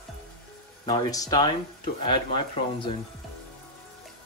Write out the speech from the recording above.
Now it's time to add my prawns in.